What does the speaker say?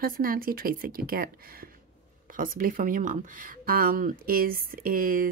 Personality traits that you get possibly from your mom is